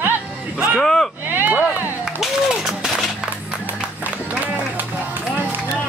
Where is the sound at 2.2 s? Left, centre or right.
Centre.